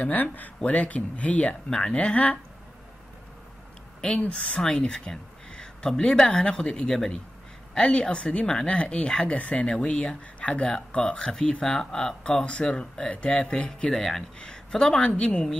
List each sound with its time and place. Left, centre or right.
0.0 s speech: left
4.2 s speech: left
4.6 s speech: centre
11.7 s speech: centre